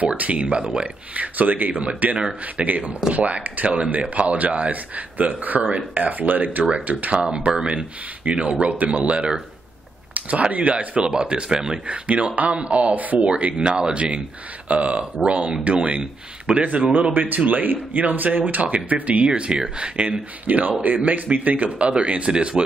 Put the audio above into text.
14, by the way. So they gave him a dinner. They gave him a plaque telling him they apologized. The current athletic director, Tom Burman, you know, wrote them a letter. So how do you guys feel about this, family? You know, I'm all for acknowledging wrongdoing, but is it a little bit too late? You know what I'm saying? We're talking 50 years here. And, you know, it makes me think of other incidents.